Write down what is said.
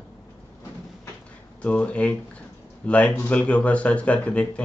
तो एक live Google के ऊपर सर्च करके देखते हैं।